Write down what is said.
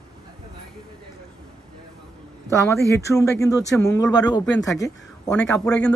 তো আমাদের হেড শোরুমটা কিন্তু হচ্ছে মঙ্গলবারে ওপেন থাকে। অনেক আপুরা কিন্তু।